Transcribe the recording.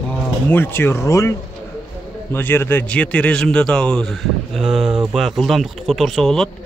Мультируль. Мына жерде жети режимде дагы баягы ылдамдыкты которсо болот.